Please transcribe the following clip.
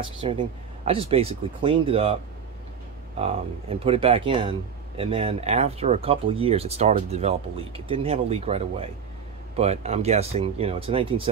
Or anything. I just basically cleaned it up and put it back in, and then after a couple of years, it started to develop a leak. It didn't have a leak right away, but I'm guessing, you know, it's a